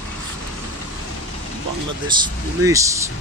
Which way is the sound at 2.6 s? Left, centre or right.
Centre.